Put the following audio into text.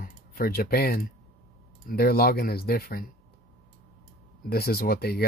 For Japan, their login is different. This is what they got.